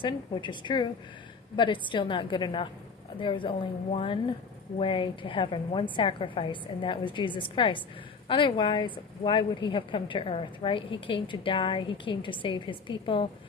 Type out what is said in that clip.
Which is true, but it's still not good enough. There is only one way to heaven, one sacrifice, and that was Jesus Christ. Otherwise, why would he have come to earth, right? He came to die. He came to save his people.